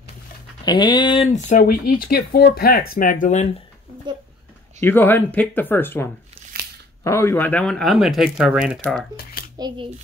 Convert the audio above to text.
And so we each get 4 packs, Magdalyn. Yep. You go ahead and pick the first one. Oh, you want that one? I'm going to take Tyranitar. Okay.